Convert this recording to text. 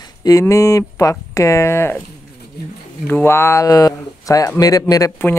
Ini pakai dual, kayak mirip-mirip punya.